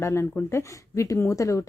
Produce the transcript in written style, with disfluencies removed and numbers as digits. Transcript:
వాడాలనుకుంటే వీటి మూతలు.